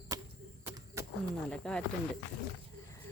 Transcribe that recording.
നല്ല കാറ്റുണ്ട്.